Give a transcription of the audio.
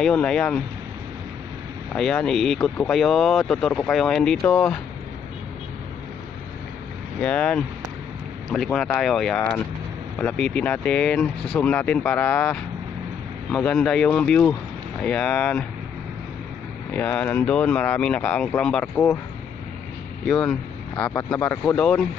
Ngayon, ayan. Ayan, iikot ko kayo, tutur ko kayo ngayon dito. Ayan. Balik muna tayo, ayan. Palapitin natin, susum natin para maganda yung view. Ayan. Ayan, nandun, maraming nakaangklang barko. Yun, apat na barko doon.